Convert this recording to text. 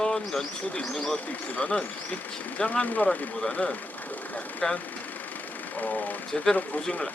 연출이 있는 것도 있지만은 이게 긴장한 거라기보다는 약간 제대로 고증을.